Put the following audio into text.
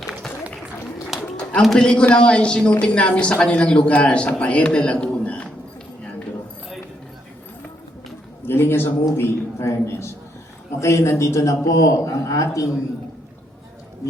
Ang pelikula ay sinuting namin sa kanilang lugar, sa Paete, Laguna. Ayan, bro. Galing niya sa movie, in fairness. Okay, nandito na po ang ating